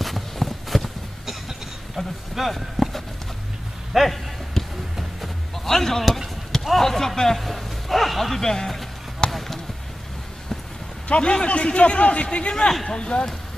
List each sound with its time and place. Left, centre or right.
0.0 s a sound: centre
2.0 s speech: centre
3.9 s a sound: centre
6.0 s speech: centre
9.2 s basketball bounce: left
11.1 s a man's voice: left